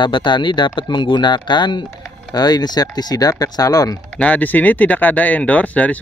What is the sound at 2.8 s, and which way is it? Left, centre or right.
Speech, left.